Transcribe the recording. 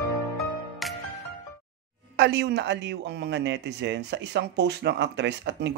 Aliw na aliw ang mga netizen sa isang post ng aktres at.